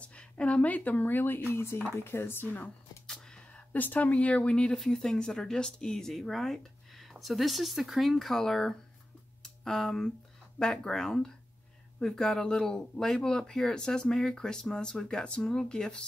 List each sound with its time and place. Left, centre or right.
0.0 s speech: centre; by 2.4 s left
2.4 s speech: left
3.1 s a sound: centre
3.7 s speech: left; by 8.7 s centre
9.4 s a sound: centre
10.6 s speech: centre